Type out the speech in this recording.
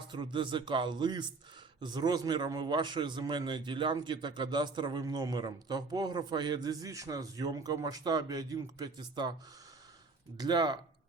ДЗК, лист з розмірами вашої земельної ділянки та кадастровим номером, топографо-геодезична зйомка в масштабі 1 к 500 для.